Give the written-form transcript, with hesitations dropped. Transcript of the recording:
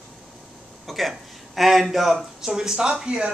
Okay, and so we'll stop here.